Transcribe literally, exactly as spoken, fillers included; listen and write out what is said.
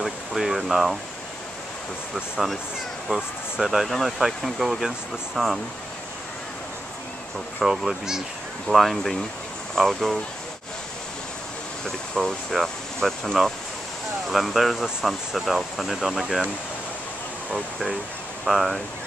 Clear now because the sun is close to set. I don't know if I can go against the sun. It'll probably be blinding. I'll go pretty close, yeah, better not. When there's a sunset, I'll turn it on again. Okay, bye.